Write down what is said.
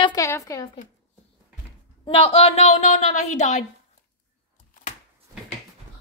AFK, AFK, AFK. No, no, no, no, no, he died.